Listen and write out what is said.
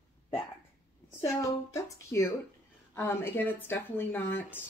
bag. So that's cute. Again, it's definitely not